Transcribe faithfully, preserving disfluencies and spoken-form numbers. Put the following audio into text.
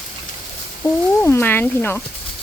อู้มานพี่น้อง.